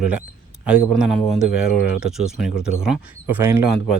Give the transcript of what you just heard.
அதுக்கப்புறம் தான் நம்ம வந்து வேறு ஒரு இடத்த சூஸ் பண்ணி கொடுத்துருக்குறோம். இப்போ ஃபைனலாக வந்து.